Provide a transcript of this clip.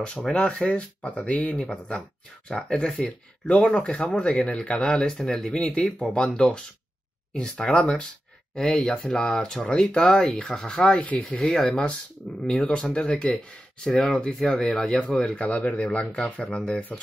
Los homenajes, patatín y patatán. O sea, es decir, luego nos quejamos de que en el canal este, en el Divinity, pues van dos Instagramers, y hacen la chorradita y jajaja y jijiji, además minutos antes de que se dé la noticia del hallazgo del cadáver de Blanca Fernández.